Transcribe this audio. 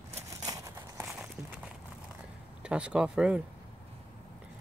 Tusk Off-Road.